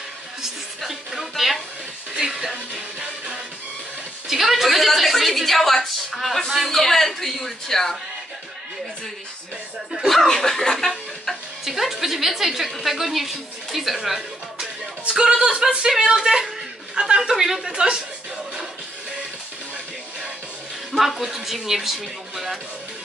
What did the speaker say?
To jest takie głupie. Ciekawe, czy będzie coś Bo Jula tego nie więcej. widziałaś. A, Właśnie nie. Komentuj, Julcia. Widzieliście. Ciekawe, czy będzie więcej tego niż w teaserze. Skoro to trwa 3 minuty, a tamtą minutę coś. Maku tu dziwnie brzmi w ogóle.